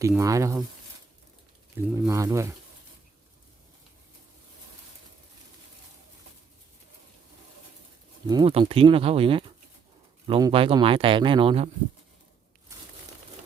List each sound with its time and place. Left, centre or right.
0.0 s speech: centre
1.7 s speech: centre
8.3 s speech: right